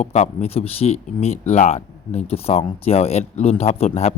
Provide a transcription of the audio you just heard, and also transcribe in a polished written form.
พบกับ Mitsubishi Mirage 1.2 GLS รุ่นท็อปสุดนะครับ